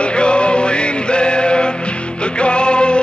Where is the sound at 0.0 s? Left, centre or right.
Left.